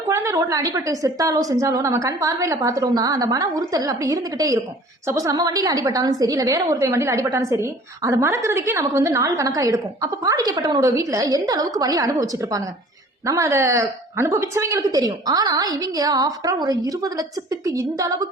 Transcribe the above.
குழந்தை ரோட்ல அடிபட்டு செத்தாலோ செஞ்சாலோ நம்ம கண் பார்வையில பாத்துட்டோம்னா அந்த மன உறுத்தல் அப்படி இருந்துகிட்டே இருக்கும். சப்போஸ் நம்ம வண்டியில அடிபட்டாலும் சரி, இல்ல வேற ஒருத்தர் வண்டியில அடிபட்டாலும் சரி, அதை மறக்கிறதுக்கே நமக்கு வந்து நாள் கணக்கா எடுக்கும். அப்ப பாதிக்கப்பட்டவனோட வீட்டுல எந்த அளவுக்கு வலி அனுபவிச்சுட்டு இருப்பாங்க, நம்ம அதை அனுபவிச்சவங்களுக்கு தெரியும். ஆனா இவங்க ஆஃப்டர் ஒரு 20 லட்சத்துக்கு இந்த அளவுக்கு.